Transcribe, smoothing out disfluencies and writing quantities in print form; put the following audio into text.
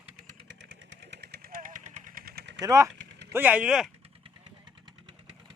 เห็นปะตัวใหญ่อยู่เลย